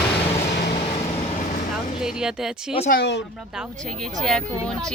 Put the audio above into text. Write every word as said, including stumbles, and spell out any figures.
ডাউহিল এরিয়াতে আছি। আমরা পৌঁছে গেছি এখন।